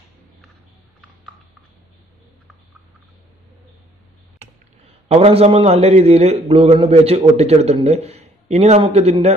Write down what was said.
അപ്പോൾ ഫ്രണ്ട്സ്, നമ്മൾ നല്ല രീതിയിൽ ഗ്ലൂ ഗൺ ഉപയോഗിച്ച് ഒട്ടിച്ചെടുത്തിട്ടുണ്ട്. ഇനി നമുക്കിതിന്റെ